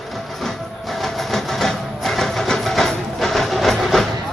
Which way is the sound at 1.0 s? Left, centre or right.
Centre.